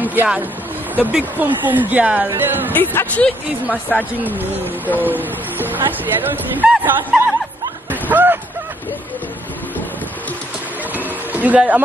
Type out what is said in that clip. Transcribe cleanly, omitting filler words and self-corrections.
Girl, the big pum pum girl. It actually is massaging me though. Actually, I don't think that. You guys, I'm